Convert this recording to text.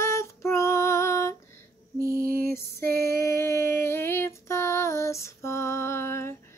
Brought me safe thus far,